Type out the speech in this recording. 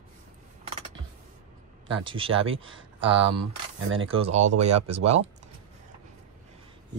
Not too shabby. And then it goes all the way up as well.